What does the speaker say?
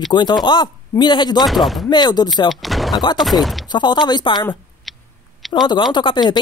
De cor, então, ó, mira Red Dot, tropa. Meu Deus do céu. Agora tá feito. Só faltava isso pra arma. Pronto, agora vamos trocar PVP.